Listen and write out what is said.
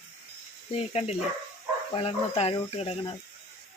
ഇത് കണ്ടില്ലേ വളർന്ന് താഴോട്ട് കിടക്കണത്.